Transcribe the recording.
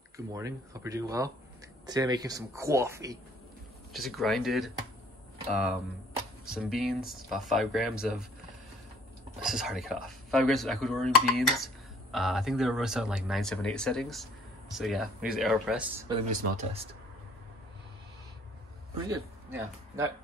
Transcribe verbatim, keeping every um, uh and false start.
Good morning, hope you're doing well. Today I'm making some coffee. Just grinded um, some beans, about five grams of, this is hard to get off, five grams of Ecuadorian beans. Uh, I think they were roasted on like nine seven eight settings. So yeah, we use AeroPress, but let me do a smell test. Pretty good, yeah. Not